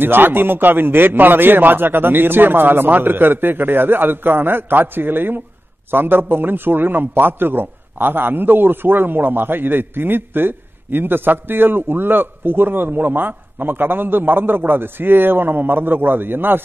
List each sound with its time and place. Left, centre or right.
0.0 s a man's voice: right